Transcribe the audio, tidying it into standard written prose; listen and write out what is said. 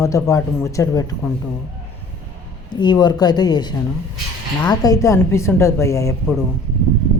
పాటు ముచ్చట పెట్టుకుంటూ ఈ వర్క్ అయితే చేశాను. నాకైతే అనిపిస్తుంటుంది భయ్య ఎప్పుడు.